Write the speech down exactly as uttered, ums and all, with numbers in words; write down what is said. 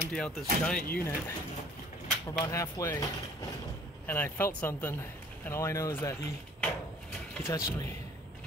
Empty out this giant unit. We're about halfway, and I felt something, and all I know is that he, he touched me.